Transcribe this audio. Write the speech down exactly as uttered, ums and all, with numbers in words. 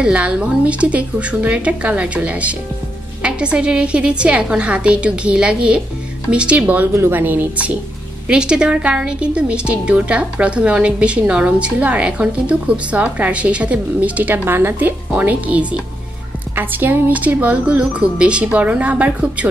লালমোহন মিষ্টিতে খুব সুন্দর একটা কালার চলে আসে। একটা সাইডে রেখে দিচ্ছি। এখন হাতে একটু ঘি লাগিয়ে মিষ্টির বলগুলো বানিয়ে নিচ্ছি। রেস্টে দেওয়ার কারণে কিন্তু মিষ্টির ডোটা প্রথমে অনেক বেশি নরম ছিল, আর এখন কিন্তু খুব সফট, আর সেই সাথে মিষ্টিটা বানাতে অনেক ইজি। আজকে আমি মিষ্টির বলগুলো খুব বেশি বড় না, আবার খুব ছোট।